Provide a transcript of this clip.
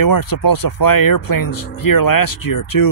They weren't supposed to fly airplanes here last year, too.